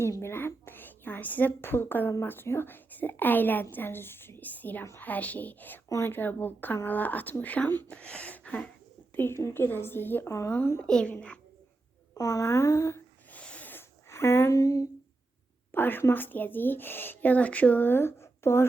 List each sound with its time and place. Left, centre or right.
0.0 s speech: left; by 8.7 s centre
9.1 s a woman's voice: left
10.2 s speech: left
10.6 s a woman's voice: left
10.8 s a woman's voice: centre
12.1 s speech: left
13.3 s sneeze: centre
14.1 s a woman's voice: left
15.7 s speech: left